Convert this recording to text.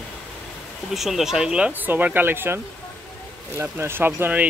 খুবই সুন্দর শাড়িগুলো, সোবার কালেকশন। এগুলো আপনার সব ধরনের।